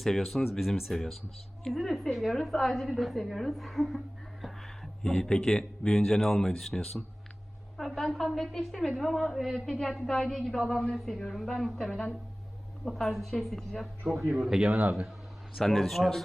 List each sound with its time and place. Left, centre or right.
0.0 s a woman's voice: centre
5.0 s a woman's voice: centre
14.3 s a man's voice: centre
14.7 s a man's voice: right
15.5 s a woman's voice: centre